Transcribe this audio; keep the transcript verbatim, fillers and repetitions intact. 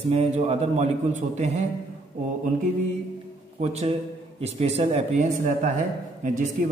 इसमें जो other molecules होते हैं वो उनकी भी कुछ स्पेशल अपीयरेंस रहता है जिसकी।